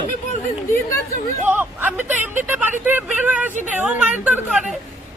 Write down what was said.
আমি তো এমনিতে বাড়ি থেকে বের হয়ে আসি নাই, ও মারধর করে।